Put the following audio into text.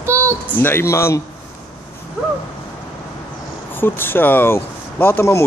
Kapot. Nee, man. Goed zo. Laat hem maar.